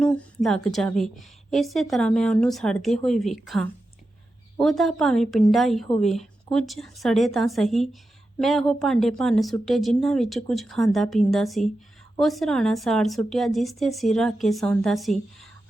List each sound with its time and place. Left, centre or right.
0.0 s a woman's voice: centre